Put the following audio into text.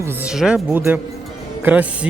Вже буде красиво.